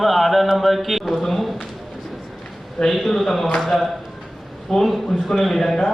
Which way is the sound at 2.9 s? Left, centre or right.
Centre.